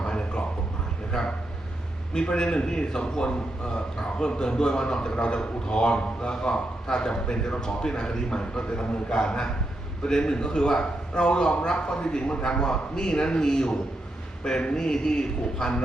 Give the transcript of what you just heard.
ภายในกรอบกฎหมายนะครับ มีประเด็นหนึ่งที่สมควรกล่าวเพิ่มเติมด้วยว่านอกจากเราจะอุทธรณ์แล้วก็ถ้าจำเป็นจะต้องขอพิจารณาคดีใหม่ก็จะดำเนินการนะประเด็นหนึ่งก็คือว่าเรายอมรับข้อเท็จจริงเหมือนกันว่าหนี้นั้นมีอยู่เป็นหนี้ที่ผูกพัน